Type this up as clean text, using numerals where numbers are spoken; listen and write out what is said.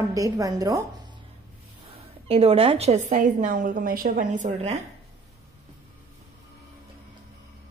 Update வந்துடும். இதோட chest size நான் உங்களுக்கு மெஷர் பண்ணி சொல்கிறேன்.